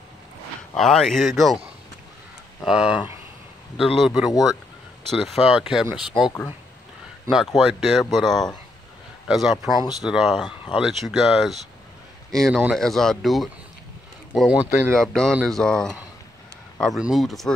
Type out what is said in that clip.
All right, here you go. Did a little bit of work to the file cabinet smoker. Not quite there, but as I promised that I'll let you guys in on it as I do it. Well, one thing that I've done is I've removed the first